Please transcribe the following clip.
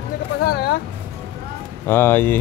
Tiene que pasar allá. Ahí.